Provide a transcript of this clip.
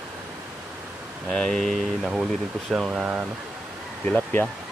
Ay nahuli din po siya mga ano, tilapia.